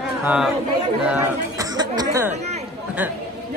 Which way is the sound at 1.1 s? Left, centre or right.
Centre.